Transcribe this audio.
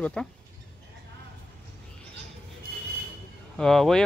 बता। वो ये।